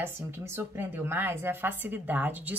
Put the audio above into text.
Assim, o que me surpreendeu mais é a facilidade de